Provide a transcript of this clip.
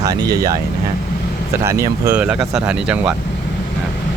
ถานีใหญ่ๆนะฮะ สถานีอำเภอแล้วก็สถานีจังหวัด นะ